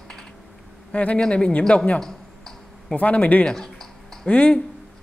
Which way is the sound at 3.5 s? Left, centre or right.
Centre.